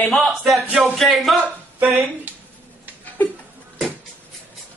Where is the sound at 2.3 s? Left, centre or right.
Right.